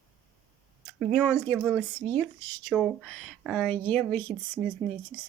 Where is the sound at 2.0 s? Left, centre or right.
Right.